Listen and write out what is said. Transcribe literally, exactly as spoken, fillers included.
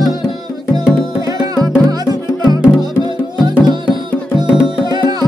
तेरा नाद बिंदा। तेरा।